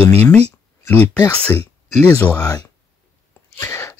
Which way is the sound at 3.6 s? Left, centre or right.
Left.